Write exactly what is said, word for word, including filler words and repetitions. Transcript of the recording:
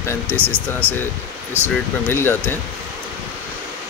पैंतीस इस तरह से इस रेट में मिल जाते हैं।